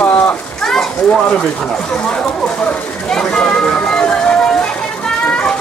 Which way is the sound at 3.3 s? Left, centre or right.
Centre.